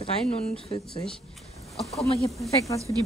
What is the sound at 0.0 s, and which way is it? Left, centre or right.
Speech, left.